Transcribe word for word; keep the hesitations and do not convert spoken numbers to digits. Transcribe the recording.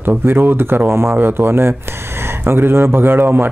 વિરોધ કરવામાં આવ્યો હતો અને અંગ્રેજોને ભગાડવા માટે.